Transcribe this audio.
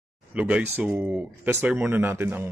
Hello guys, so test fire muna natin ang